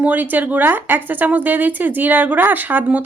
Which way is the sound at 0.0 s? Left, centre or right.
Right.